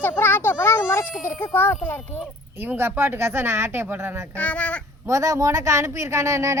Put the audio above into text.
பூரா ஆட்டையை பூரா அது முறைச்சிக்கிட்டு இருக்கு, கோவத்துல இருக்கு. இவங்க அப்பாட்டு காசை நான் ஆட்டையை போடுறேனாக்கா. ஆமா ஆமா. முத உனக்கு அனுப்பியிருக்கானா என்ன?